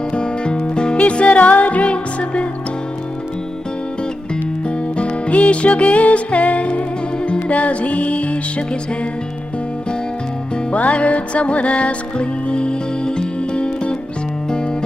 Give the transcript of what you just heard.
He said, I drinks a bit. He shook his head as he shook his head. Well, I heard someone ask, please.